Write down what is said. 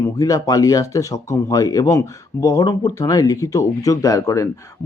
মহিলা পালিয়ে আসতে সক্ষম হয় এবং বহরমপুর থানায় লিখিত অভিযোগ দায়ের করেন।